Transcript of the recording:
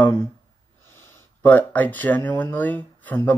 But I genuinely, from the